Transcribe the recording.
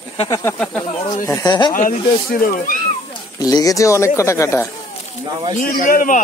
লেগেছে অনেক কটা কাটা।